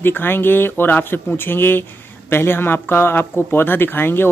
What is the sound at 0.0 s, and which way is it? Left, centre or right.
Speech, left.